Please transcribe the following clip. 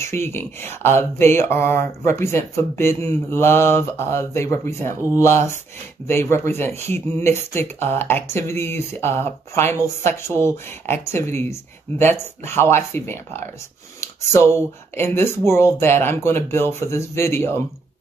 Intriguing. They represent forbidden love. They represent lust. They represent hedonistic activities, primal sexual activities. That's how I see vampires. So in this world that I'm going to build for this video,